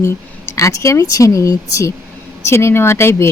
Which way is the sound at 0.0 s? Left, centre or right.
Left.